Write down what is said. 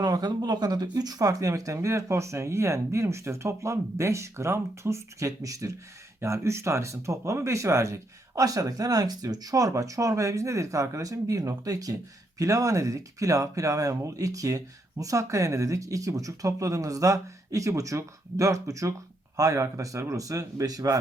Bakalım, bu lokantada 3 farklı yemekten birer porsiyon yiyen bir müşteri toplam 5 gram tuz tüketmiştir. Yani 3 tanesinin toplamı 5'i verecek. Aşağıdakiler hangisi diyor? Çorba. Çorbaya biz ne dedik arkadaşım? 1.2. Pilava ne dedik? Pilav en bul 2. Musakkaya ne dedik? 2.5. Topladığınızda 2.5, 4.5. Hayır arkadaşlar, burası 5'i vermiyor.